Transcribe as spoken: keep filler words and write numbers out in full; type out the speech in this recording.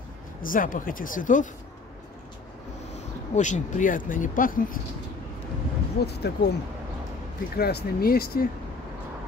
Запах этих цветов. Очень приятно они пахнут. Вот в таком прекрасном месте.